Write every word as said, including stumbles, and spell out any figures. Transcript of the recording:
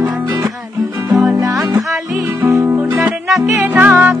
হাত খালি গলা খালি কন্যার নাকে নাক।